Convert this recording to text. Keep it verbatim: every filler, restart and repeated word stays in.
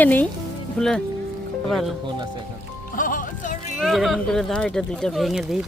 নেই ভুলে আবার ফোন আছে এখন। যেরকম করে দাও, এটা দুইটা ভেঙে দিই।